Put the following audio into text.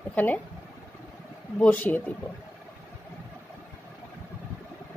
এখানে বসিয়ে দিব।